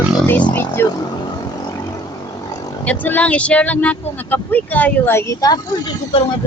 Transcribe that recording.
Today's video. Katso lang, i-share lang nako nga kapoy kaayo ay gitapol jud ko karong.